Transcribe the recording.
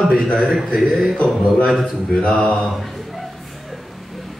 Bei direct thei e, ka awm loh lai te chuh ve la.